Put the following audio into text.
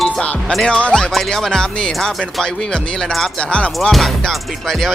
สัตว์อันนี้เราก็ใส่ไฟเลี้ยวไปนะครับนี่ถ้าเป็นไฟวิ่งแบบนี้เลยนะครับ แต่ถ้าสมมติว่าหลังจากปิดไฟเลี้ยว